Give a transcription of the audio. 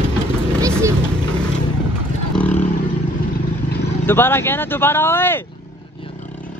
दोबारा कहना, दोबारा ओए।